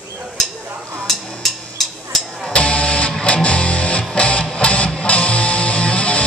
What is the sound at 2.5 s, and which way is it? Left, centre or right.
Music, left.